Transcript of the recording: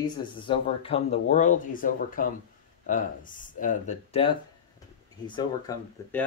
Jesus has overcome the world. He's overcome the death. He's overcome the death.